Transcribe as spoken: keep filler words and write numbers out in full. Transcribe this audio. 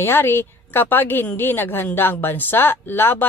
Mangyayari kapag hindi naghanda ang bansa laban.